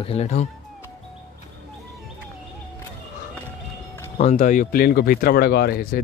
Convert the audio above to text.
खेल्ने ठाउँ। अन्त यो प्लेनको भित्रबाट गएर हेर्छु है।